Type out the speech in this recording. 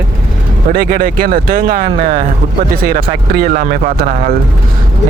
இடைக்கிடைக்கு இந்த தேங்காய் எண்ணெய் உற்பத்தி செய்கிற ஃபேக்ட்ரி எல்லாமே பார்த்து நாங்கள்.